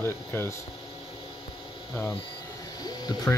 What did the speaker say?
It because the print.